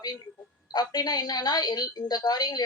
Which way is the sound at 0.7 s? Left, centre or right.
Left.